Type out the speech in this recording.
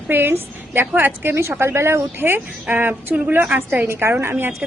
friends দেখো, আজকে আমি সকালবেলা উঠে চুলগুলো আঁচড়াইনি, কারণ আমি আজকে